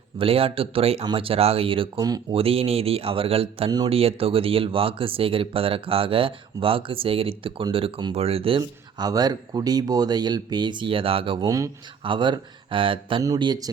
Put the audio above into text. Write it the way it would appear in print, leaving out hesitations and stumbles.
விளையாட்டுத்துறை அமைச்சராக இருக்கும் உதயநிதி அவர்கள் தன்னுடைய தொகுதியில் வாக்கு சேகரிப்பதற்காக வாக்கு சேகரித்து கொண்டிருக்கும் பொழுது அவர் குடிபோதையில் பேசியதாகவும், அவர் தன்னுடைய.